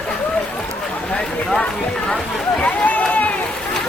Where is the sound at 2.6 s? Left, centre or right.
Left.